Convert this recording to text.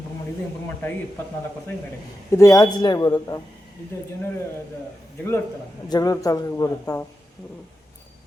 ಇದು ಇಂಪ್ರೂವ್ಮೆಂಟ್ ಆಗಿ 24 ವರ್ಷ ಹಿಂಗೆ ನಡೀತದೆ. ಇದು ಯಾವ ಜಿಲ್ಲೆಗೆ ಬರುತ್ತಾ? ಇದು ಜನರು, ಇದು ಜಗಳೂರು ತಾಲೂಕು. ಜಗಳೂರು ತಾಲೂಕಿಗೆ ಬರುತ್ತಾ?